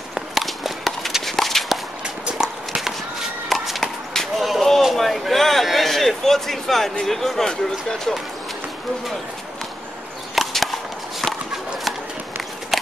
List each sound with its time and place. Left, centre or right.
0.1 s walk: centre
2.2 s clip-clop: centre
2.8 s a sound: centre
7.1 s speech: centre
10.3 s chop: centre